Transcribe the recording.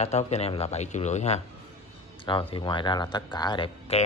Giá tốt cho anh em là 7,5 triệu ha. Rồi thì ngoài ra là tất cả đẹp keng.